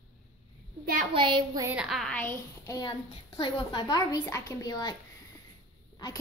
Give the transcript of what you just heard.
That way, when I am playing with my Barbies, I can be like, I can.